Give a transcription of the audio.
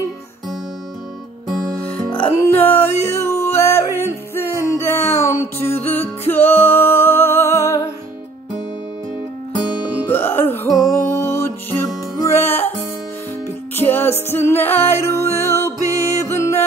I know you're wearing thin down to the core, but hold your breath, because tonight will be the night.